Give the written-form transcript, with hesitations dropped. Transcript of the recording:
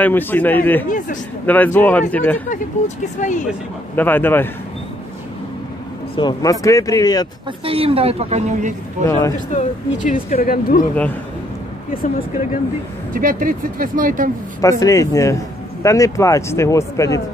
Мужчина, иди. Не за что. Давай, с Богом тебе. Кофе, булочки свои. Спасибо. Давай, давай. Все, Москве привет. Постоим давай, пока не уедет. Давай. Жалко, что не через Караганду. Ну да. Я сама с Караганды. У тебя 38-й там. Последняя. Да не плачь ты, господи.